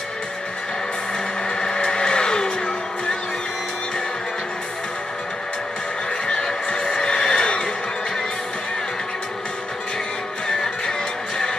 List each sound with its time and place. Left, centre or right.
1.6 s vehicle: left
6.7 s vehicle: left
10.5 s music: left